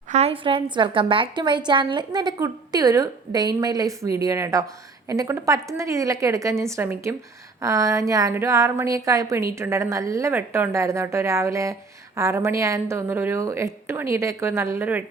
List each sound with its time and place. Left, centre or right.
0.1 s a woman's voice: right; by 15.0 s centre